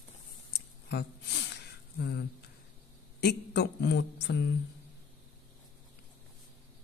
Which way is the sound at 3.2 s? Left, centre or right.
Left.